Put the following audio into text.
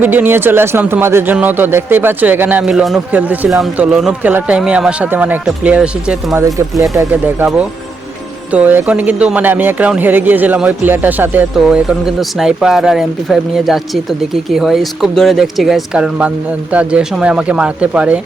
Video নিয়ে চলে আসলাম তোমাদের জন্য। তো দেখতেই পাচ্ছ এখানে আমি লোনুপ খেলতেছিলাম। তো লোনুপ খেলার টাইমে আমার সাথে মানে একটা প্লেয়ার এসেছে, তোমাদেরকে প্লেয়ারটাকে দেখাবো। তো এখন কিন্তু মানে আমি এক রাউন্ড হেরে গিয়েছিলাম ওই প্লেয়ারটার সাথে। তো এখন কিন্তু স্নাইপার আর MP5 নিয়ে যাচ্ছি, তো দেখি কি হয়। স্কোপ ধরে দেখছি গাইস, কারণ বান্দাটা যে সময় আমাকে মারতে পারে।